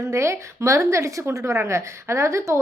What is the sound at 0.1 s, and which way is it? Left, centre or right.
A woman's voice, right.